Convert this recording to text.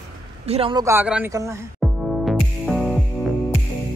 फिर हम लोग आगरा निकलना है।